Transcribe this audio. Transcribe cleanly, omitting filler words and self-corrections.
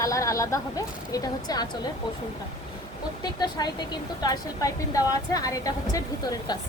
Colour আলাদা হবে। এটা হচ্ছে আঁচলের পোর্শনটা। প্রত্যেকটা শাড়িতে কিন্তু টার্সেল পাইপিং দেওয়া আছে। আর এটা হচ্ছে ভিতরের কাজ।